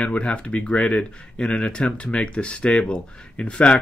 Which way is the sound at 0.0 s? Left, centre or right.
Left.